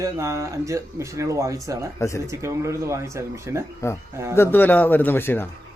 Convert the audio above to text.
5 മെഷീനുകൾ വാങ്ങിച്ചതാണ്. ചിക്കമംഗളൂരിൽ നിന്ന് വാങ്ങിച്ചതാണ് മെഷീന്. ഇതെന്ത് വില വരുന്ന മെഷീനാണ്?